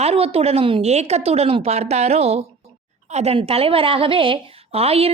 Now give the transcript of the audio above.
ஆர்வத்துடனும் ஏக்கத்துடனும் பார்த்தாரோ, அதன் தலைவராகவே.